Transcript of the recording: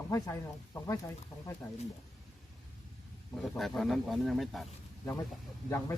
องไฟใส่ส่องไฟใส่ส่องไฟใส่มันบอก มันก็ส่อง แต่ตอนนั้นยังไม่ตัด ยังไม่ตัดยังไม่